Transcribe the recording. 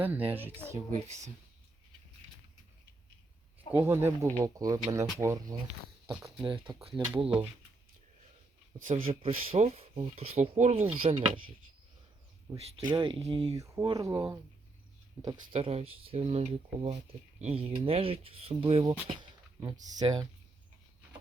Нежить з'явився. Кого не було, коли в мене горло. Так не було. Оце вже пройшло горло, вже нежить. Ось то я і горло так стараюся все одно лікувати. І нежить особливо. Оце.